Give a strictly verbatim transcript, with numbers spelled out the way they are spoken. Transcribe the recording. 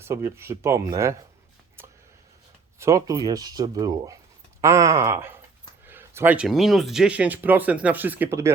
Sobie przypomnę, co tu jeszcze było. A, słuchajcie, minus dziesięć procent na wszystkie podbieraczki.